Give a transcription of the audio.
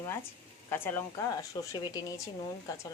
মাছ, কাঁচা লঙ্কা আর সর্ষে বেটে নিয়েছি, নুন, কাঁচা।